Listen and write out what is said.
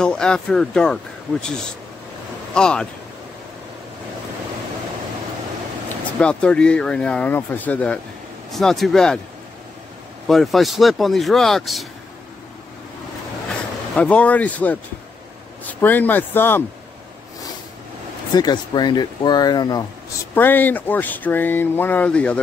After dark, which is odd. It's about 38 right now. I don't know if I said that. It's not too bad. But if I slip on these rocks, I've already slipped. Sprained my thumb. I think I sprained it, or I don't know. Sprain or strain, one or the other.